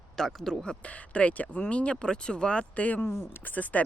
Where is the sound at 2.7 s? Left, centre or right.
Left.